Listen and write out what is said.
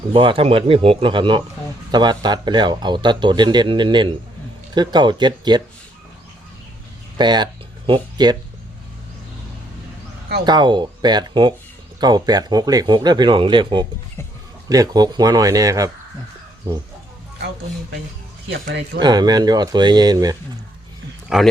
บ่ทั้งหมดมีหกเนาะครับเนาะแต่ว่าตัดไปแล้วเอาตัดตัวเด่นๆเน้นๆคือ977 867 เก้า 986 986เลขหกเด้อพี่น้องเลขหกเลขหกหัวหน่อยแน่ครับ เอาตัวนี้ไปเทียบอะไรตัว แม่นอยู่เอาตัวใหญ่เห็นไหมเอา